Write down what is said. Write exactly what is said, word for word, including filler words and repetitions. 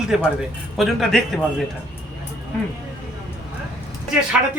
তুলতে পারবে, ওজনটা দেখতে পারবে এটা। হুম, যে সাড়ে।